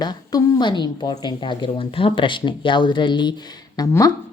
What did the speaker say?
ತುಂಬಾ ಇಂಪಾರ್ಟೆಂಟ್ ಆಗಿರುವಂತಹ ಪ್ರಶ್ನೆ. ಯಾವುದರಲ್ಲಿ? ನಮ್ಮ